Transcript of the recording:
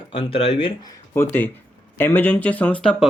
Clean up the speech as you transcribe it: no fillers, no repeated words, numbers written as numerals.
अंतराळवीर होते. ॲमेझॉनचे संस्थापक.